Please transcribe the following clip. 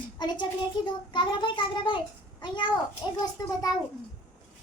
અને ચકલીએ કીધું, "કાગરાભાઈ, કાગરાભાઈ, અહીંયા આવો, એક વસ્તુ બતાવું."